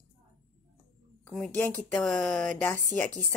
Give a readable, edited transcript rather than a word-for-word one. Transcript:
Kemudian kita dah siap kisar.